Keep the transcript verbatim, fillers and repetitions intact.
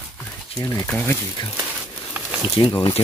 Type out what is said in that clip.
Chiếc này có cái gì không? Chiến rồi chứ.